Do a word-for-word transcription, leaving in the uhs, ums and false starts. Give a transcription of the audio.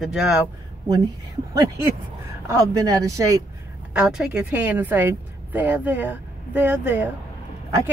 The job when he, when he's all been out of shape, I'll take his hand and say, there, there, there, there. I can't.